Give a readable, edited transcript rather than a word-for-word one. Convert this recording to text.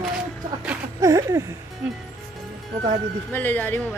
वो कहा दीदी? मैं ले जा रही हूँ।